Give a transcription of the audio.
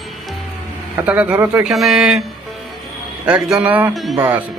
খাতাটা ধরো তো এখানে একজন, বাস।